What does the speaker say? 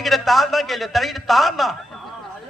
கிட்ட தார்னா கேளு, தரகிட்ட தார்னா.